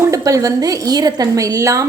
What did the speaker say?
பூண்டு பல் வந்து ஈரத்தன்மை இல்லாமல்.